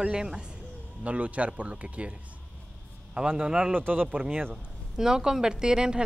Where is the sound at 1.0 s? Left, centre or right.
Right.